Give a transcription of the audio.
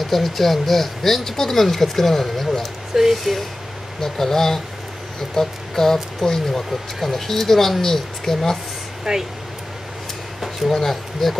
メタルチェーンでベンチポケモンにしかつけられないのね、これ。そうですよ。だからアタッカーっぽいのはこっちかな。ヒードランにつけます。はい。しょうがない。で、こ